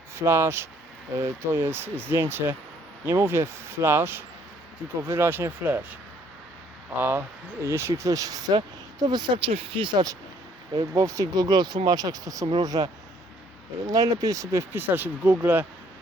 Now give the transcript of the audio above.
Flash to jest zdjęcie. Nie mówię flash, tylko wyraźnie flash. A jeśli ktoś chce, to wystarczy wpisać, bo w tych Google tłumaczach to są różne. Najlepiej sobie wpisać w Google.